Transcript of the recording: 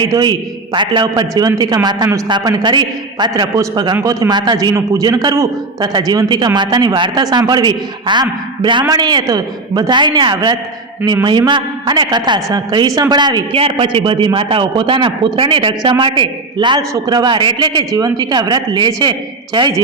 ધોઈ પાટલા ઉપર જીવંતિકા માતાનું સ્થાપન કરી પત્ર, પુષ્પ, કંકોથી માતાજીનું પૂજન કરવું તથા જીવંતિકા માતાની વાર્તા સાંભળવી. આમ બ્રાહ્મણીએ તો બધાયને આ વ્રતની મહિમા અને કથા કહી સંભળાવી. ત્યાર પછી બધી માતાઓ પોતાના પુત્રની રક્ષા માટે લાલ શુક્રવાર એટલે કે જીવંતિકા વ્રત લે છે. જય.